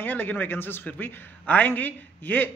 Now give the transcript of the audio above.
है, लेकिन वैकेंसीज फिर भी आएंगी। ये।